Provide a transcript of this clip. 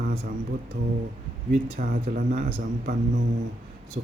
Sammāsambuddho vijjācaraṇasampanno.